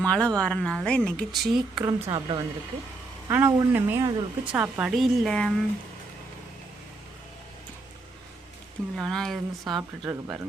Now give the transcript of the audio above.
மழை வரனால தான் இன்றைக்கி சீக்கிரம் சாப்பிட வந்திருக்கு. ஆனால் ஒன்றுமே அதுகளுக்கு சாப்பாடு இல்லை. பார்த்தீங்களா, இருந்து சாப்பிட்டுட்டு இருக்கு பாருங்க.